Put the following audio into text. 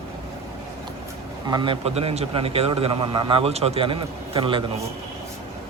మొన్న పొద్దున నేను చెప్పినా నీకు ఏదో ఒకటి తినమన్నా, నాగుల చవితి అని తినలేదు నువ్వు.